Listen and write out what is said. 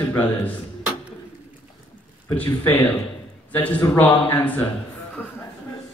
Brothers. But you fail. That is the wrong answer.